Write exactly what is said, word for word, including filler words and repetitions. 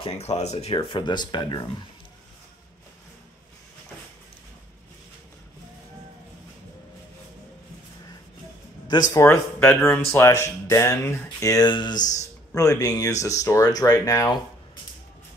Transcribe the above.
Walk-in closet here for this bedroom. This fourth bedroom slash den is really being used as storage right now.